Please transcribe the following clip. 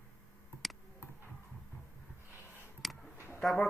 তারপর।